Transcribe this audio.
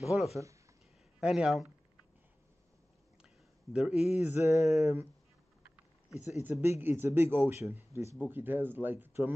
בכל אופן, anyhow, there is it's a big ocean. This book, it has like tremendous.